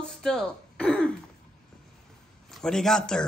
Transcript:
Still. What do you got there?